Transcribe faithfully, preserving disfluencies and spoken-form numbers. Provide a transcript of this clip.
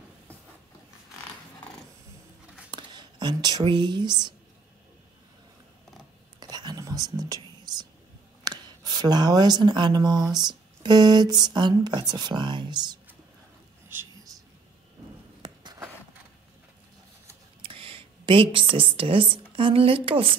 And trees. Look at the animals in the trees. Flowers and animals, birds and butterflies. There she is. Big sisters and little sisters.